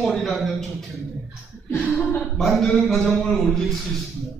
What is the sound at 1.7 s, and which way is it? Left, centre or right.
Speech, centre.